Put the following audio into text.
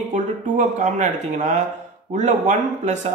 Equal to 2 காமனாக எடுத்தீங்கன்னா உள்ள 1 ப்ளஸ்.